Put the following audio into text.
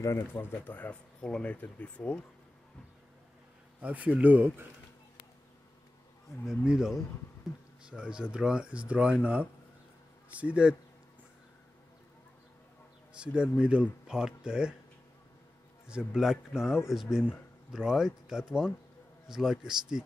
Pomegranate ones that I have pollinated before. If you look in the middle, so it's dry now. See that middle part there? Is a black now, it's been dried. That one is like a stick.